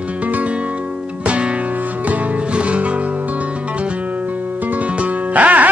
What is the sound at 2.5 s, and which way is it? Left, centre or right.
Music, right.